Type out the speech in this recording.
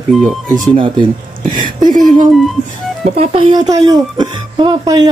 Kiyo, ayusin natin. Teka lang, mapapahiya tayo. Mapapahiya.